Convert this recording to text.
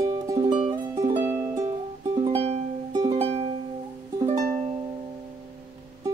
(no speech)